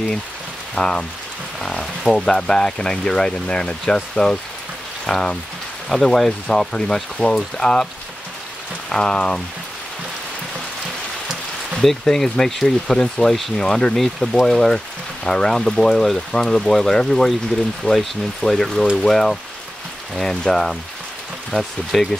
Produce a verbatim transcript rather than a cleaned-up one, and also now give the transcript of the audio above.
Um, uh, fold that back and I can get right in there and adjust those. Um, otherwise, it's all pretty much closed up. Um, big thing is make sure you put insulation, you know, underneath the boiler, around the boiler, the front of the boiler, everywhere you can get insulation, insulate it really well. And um, that's the biggest